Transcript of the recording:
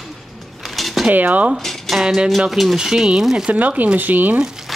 Pail and a milking machine. It's a milking machine.